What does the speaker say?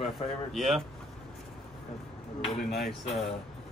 My favorite. Yeah. A really nice.